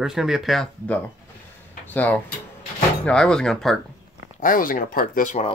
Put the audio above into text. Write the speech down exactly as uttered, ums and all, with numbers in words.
There's gonna be a path though. So, you know, I wasn't gonna park. I wasn't gonna park this one out.